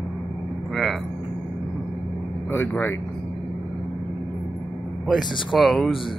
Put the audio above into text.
Yeah, really great. Place is closed.